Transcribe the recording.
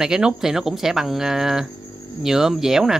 Này cái nút thì nó cũng sẽ bằng nhựa dẻo nè.